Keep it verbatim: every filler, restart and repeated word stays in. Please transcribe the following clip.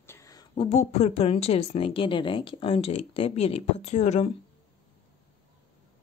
Bu, bu pırpırın içerisine gelerek öncelikle bir ip atıyorum.